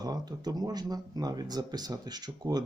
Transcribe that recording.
Багато, то можна навіть записати, що Q1.